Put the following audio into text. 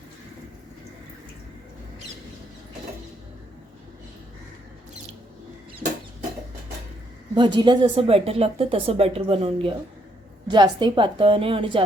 भजीला जसं बॅटर लागतं तसं बॅटर बनवून घ्या, जास्तही पातळ नाही आणि जास्त.